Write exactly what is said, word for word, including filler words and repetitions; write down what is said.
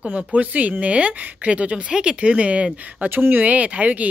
조금은 볼 수 있는 그래도 좀 색이 드는 어, 종류의 다육이.